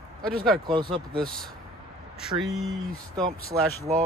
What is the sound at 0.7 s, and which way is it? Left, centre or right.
Speech, centre.